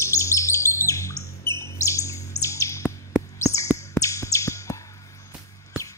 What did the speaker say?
(no speech)